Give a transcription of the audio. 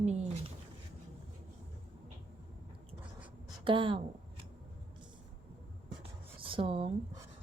มี 9 2